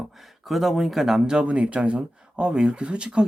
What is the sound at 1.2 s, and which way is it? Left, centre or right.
Speech, right.